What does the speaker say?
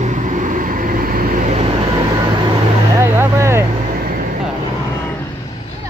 Ahí va, pues.